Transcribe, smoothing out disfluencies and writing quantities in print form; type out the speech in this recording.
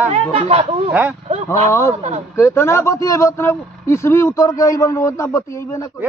हैं? हाँ, कितना बतियेबे उतना ईस्वी उतर के आइल बन, उतना बतियेबे ना।